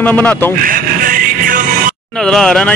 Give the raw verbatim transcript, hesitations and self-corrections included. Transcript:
मैं बनाता हूँ, नज़र आ रहा है ना।